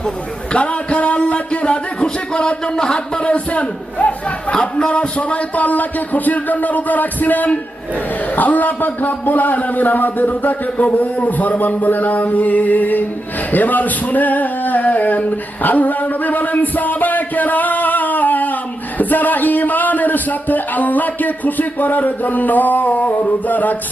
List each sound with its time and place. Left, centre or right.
0.5 s a man's voice: left
13.5 s male singing: left
15.6 s a man's voice: left